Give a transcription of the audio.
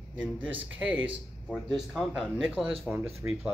In this case, for this compound, nickel has formed a 3+